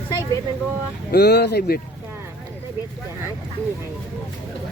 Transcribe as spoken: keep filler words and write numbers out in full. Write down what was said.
ใส่เบ็ดมันบ่ เออใส่เบ็ด จ้าใส่เบ็ดจะหาที่ให้